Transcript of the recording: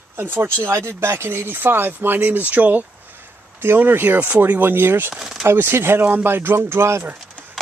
Unfortunately, I did back in '85. My name is Joel, the owner here of 41 years. I was hit head-on by a drunk driver.